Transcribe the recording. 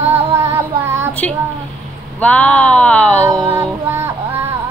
ఛీ. వావ్.